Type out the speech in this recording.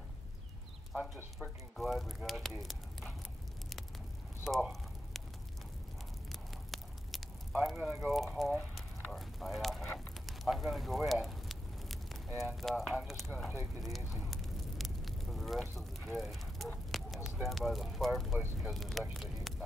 I'm just freaking glad we got heat. So I'm going to go home, or I am home. I'm going to go in, and I'm just going to take it easy for the rest of the day and stand by the fireplace because there's extra heat now.